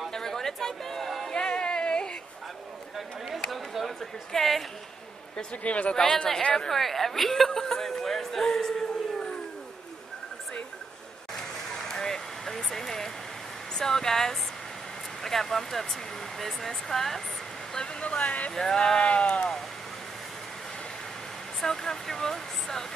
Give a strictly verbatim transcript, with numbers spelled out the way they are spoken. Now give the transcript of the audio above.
And we're going to Taipei. Yay! Are you guys Dunkin' Donuts or Krispy Okay. Kreme? Krispy Kreme is a thousand We're in the times better. airport, everyone. Wait, where's the Krispy Kreme? Let's see. Alright, let me say hey. So guys, I got bumped up to business class. Living the life. Yeah. So comfortable, so